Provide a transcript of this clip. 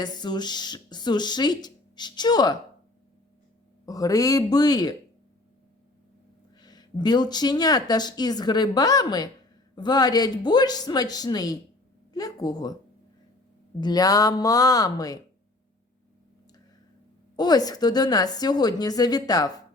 Сушить що? Гриби. Білченята ж із грибами варять борщ смачний. Для кого? Для мами. Ось хто до нас сьогодні завітав.